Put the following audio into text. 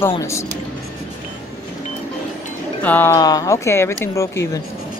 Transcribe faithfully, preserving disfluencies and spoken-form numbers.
Bonus. Ah, uh, okay, everything broke even.